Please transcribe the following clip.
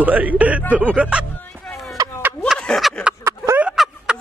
Like, what?